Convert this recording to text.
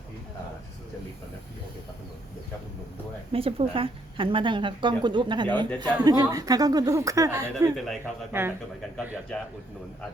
ที่ สุจริตตอนนั้นที่โอเคปากถนนเดี๋ยวจะอุดหนุนด้วย แม่ชมพู่คะหันมาทางกล้องคุณอุ๊บนะคะ เดี๋ยว นี่ เดี๋ยวจะอุดหนุน ค่ะกล้องคุณอุ๊บค่ะ ได้ไม่เป็นไรครับก็เหมือนกันก็เดี๋ยวจะอุดหนุน